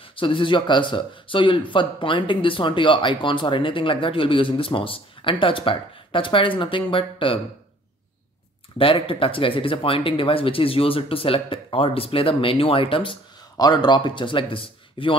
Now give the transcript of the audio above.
So this is your cursor. So you'll, for pointing this onto your icons or anything like that, you'll be using this mouse. And touchpad. Touchpad is nothing but direct touch, guys. It is a pointing device which is used to select or display the menu items or draw pictures like this. If you